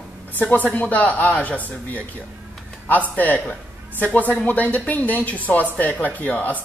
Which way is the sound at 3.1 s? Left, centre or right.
Left.